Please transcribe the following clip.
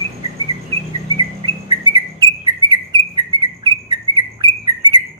(no speech)